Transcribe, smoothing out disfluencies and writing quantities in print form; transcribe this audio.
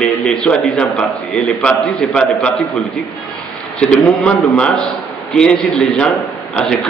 Les soi-disant partis. Et les partis, ce n'est pas des partis politiques, c'est des mouvements de masse qui incitent les gens à se